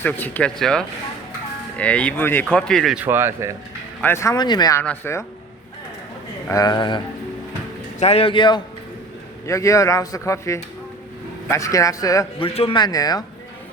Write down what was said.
약속 지켰죠? 예, 이분이 커피를 좋아하세요. 아니, 사모님 왜 안 왔어요? 아, 자, 여기요. 여기요, 라오스 커피. 맛있게 납어요. 물 좀만 내요.